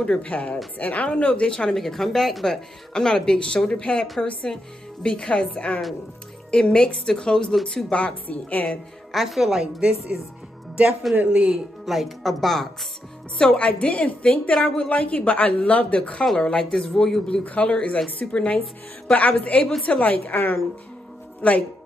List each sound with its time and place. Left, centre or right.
0.0 s a woman's voice: left
1.8 s a woman's voice: centre
6.5 s a woman's voice: centre
9.1 s a woman's voice: centre; by 11.2 s right
11.5 s a woman's voice: centre
13.4 s a woman's voice: left
17.3 s a woman's voice: left
21.4 s speech: left